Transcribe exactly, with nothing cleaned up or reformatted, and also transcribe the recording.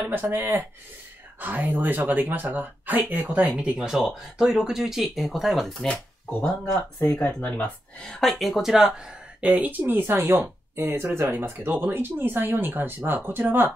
りましたね。はい、どうでしょうか？できましたか？はい、えー、答え見ていきましょう。問いろくじゅういち、えー、答えはですね、ごばんが正解となります。はい、えー、こちら、えー、いち、に、さん、よん、えー、それぞれありますけど、このいち、に、さん、よんに関しては、こちらは